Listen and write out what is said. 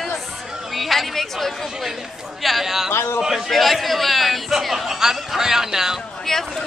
And he makes really cool balloons. Yeah. My little princess. We like the balloons. I have a crayon now. He has a